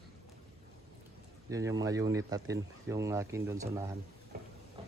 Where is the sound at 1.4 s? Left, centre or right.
Centre.